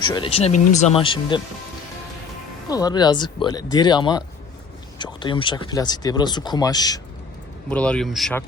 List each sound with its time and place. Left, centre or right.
0.1 s speech: centre
2.6 s speech: centre